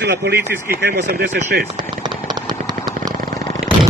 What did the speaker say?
Policijskih M86.